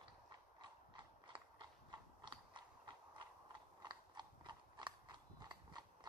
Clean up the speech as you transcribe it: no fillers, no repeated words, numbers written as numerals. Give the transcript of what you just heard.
(no speech)